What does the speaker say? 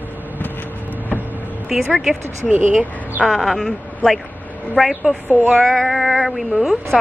These were gifted to me like right before we moved. So